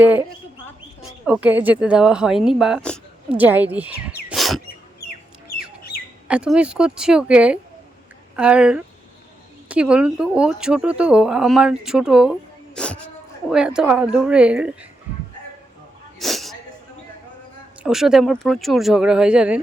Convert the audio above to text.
ওকে যেতে দেওয়া হয়নি বা যায়নি। এত মিস করছি ওকে। আর কি বলুন তো, ও ছোটো তো, আমার ছোটো, ও এত আদরের। ওর সাথে আমার প্রচুর ঝগড়া হয় জানেন।